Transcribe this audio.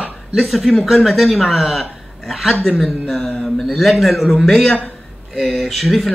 لسه في مكالمة تاني مع حد من اللجنة الأولمبية، شريف.